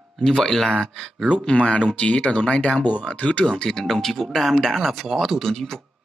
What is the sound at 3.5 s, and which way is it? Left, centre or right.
Speech, centre.